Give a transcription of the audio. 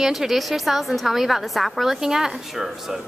You introduce yourselves and tell me about this app we're looking at? Sure. So